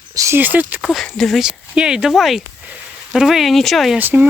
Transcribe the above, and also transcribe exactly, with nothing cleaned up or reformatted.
Сісти тако, дивись. Ей, давай. Рви, я нічого, я знімаю.